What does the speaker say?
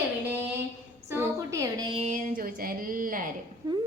എവിടെ, സോക്കുട്ടി എവിടെന്ന് ചോദിച്ചാ എല്ലാരും.